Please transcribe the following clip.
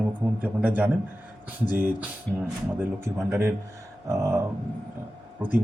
মুখ্যমন্ত্রী আপনারা জানেন যে আমাদের লক্ষ্মীর ভাণ্ডারের প্রতি।